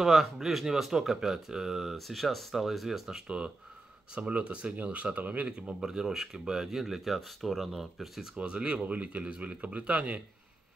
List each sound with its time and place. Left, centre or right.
0.0 s speech: centre
3.3 s speech: right
5.8 s speech: centre
8.4 s speech: right